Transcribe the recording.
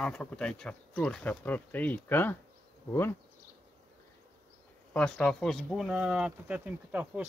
Am făcut aici turtă proteică. Bun. Pasta a fost bună atâta timp cât a fost.